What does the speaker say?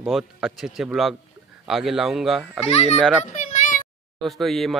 बहुत अच्छे अच्छे ब्लॉग आगे लाऊंगा। अभी ये मेरा दोस्तों ये।